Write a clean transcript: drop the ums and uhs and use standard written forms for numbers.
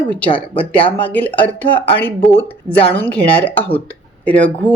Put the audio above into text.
विचार व त्यामागील अर्थ आणि बोध जाणून घेणार आहोत. रघु.